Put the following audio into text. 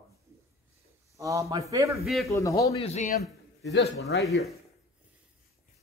My favorite vehicle in the whole museum is this one right here.